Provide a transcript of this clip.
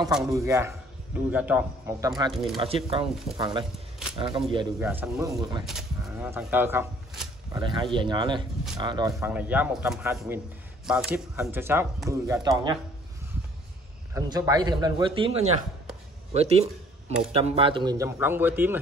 Phần đùi gà tròn 120.000 bao ship. Có một phần đây, có về đùi gà xanh mướt mượt này, phần tơ không, và đây hai dìa nhỏ này. Rồi phần này giá 120.000 bao ship. Hình số 6 đùi gà tròn nha. Hình số 7 thì em lên quế tím đó nha, quế tím 130.000 cho một đống quế tím này.